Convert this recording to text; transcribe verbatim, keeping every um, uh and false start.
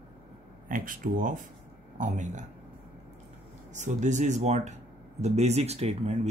x two of omega. So this is what the basic statement.